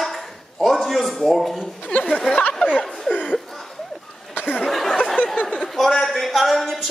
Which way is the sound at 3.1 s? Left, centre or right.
Left.